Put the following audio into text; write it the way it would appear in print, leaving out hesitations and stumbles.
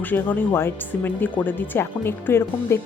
এখন ওই white cement দিয়ে করে দিচ্ছে। এখন একটু এরকম।